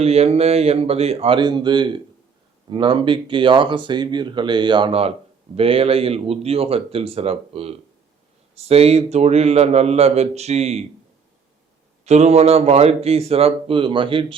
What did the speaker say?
என்ன என்பதை அறிந்து நம்பிக்கையாக செய்வீர்களேயானால் வேலையில் உத்தியோகத்தில் சிறப்பு, தொழில நல்ல வெற்றி, திருமண வாழ்க்கை சிறப்பு, மகிழ்ச்சி.